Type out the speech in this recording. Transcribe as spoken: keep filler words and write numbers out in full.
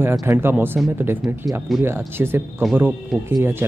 ठंड का मौसम है तो डेफिनेटली आप पूरे अच्छे से कवर अप होके या।